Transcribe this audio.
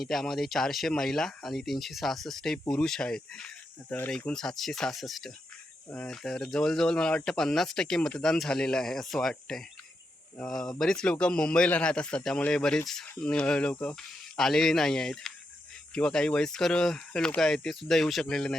त्यामध्ये 400 महिला आणि 366 हे पुरुष आहेत, तर एकूण 766. तर जवळजवळ मला वाटतं 50% मतदान झालेलं आहे असं वाटतं आहे. बरीच लोकं मुंबईला राहत असतात, त्यामुळे बरीच लोकं आलेली नाही आहेत किंवा काही वयस्कर लोकं आहेत ते सुद्धा येऊ शकलेले नाही.